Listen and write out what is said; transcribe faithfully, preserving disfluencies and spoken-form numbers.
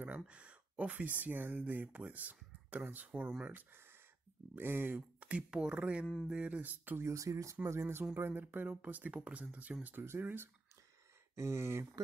Oficial de pues Transformers, eh, tipo render Studio Series, más bien es un render, pero pues tipo presentación Studio Series. Eh,